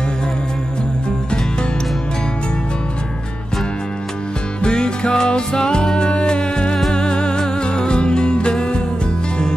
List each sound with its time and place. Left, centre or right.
4.6 s music: left